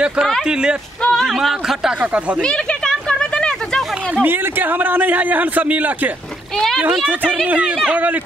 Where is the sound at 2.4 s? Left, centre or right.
Centre.